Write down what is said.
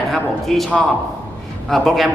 นะครับผมที่ชอบโปรแกรม